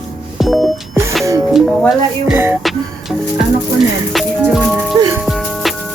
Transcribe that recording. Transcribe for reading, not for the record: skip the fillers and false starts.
Mawala yung ano ko niyan, video na.